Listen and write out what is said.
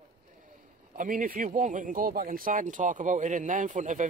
I mean, if you want, we can go back inside and talk about it in there in front of